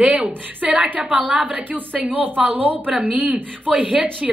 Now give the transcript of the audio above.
Será que a palavra que o Senhor falou para mim foi retirada?